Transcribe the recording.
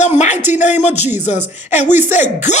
The mighty name of Jesus. And we say, go.